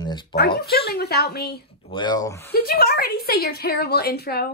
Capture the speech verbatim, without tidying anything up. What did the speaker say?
In this box. Are you filming without me? Well... Did you already say your terrible intro?